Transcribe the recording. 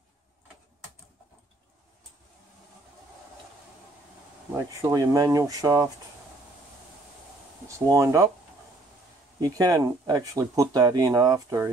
Make sure your manual shaft is lined up. You can actually put that in after.